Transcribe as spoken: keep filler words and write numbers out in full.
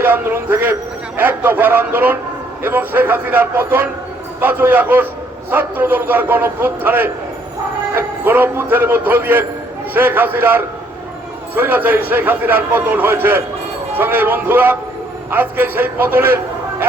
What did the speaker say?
আন্দোলন থেকে এক দফার আন্দোলন এবং শেখ হাসিনার পতন, পাঁচই আগস্ট ছাত্র জনতার গণঅভ্যুত্থানে, এক গণঅভ্যুত্থানের মধ্য দিয়ে শেখ হাসিনার স্বৈরাচারী শেখ হাসিনার পতন হয়েছে। সঙ্গে বন্ধুরা, আজকে সেই পতনের।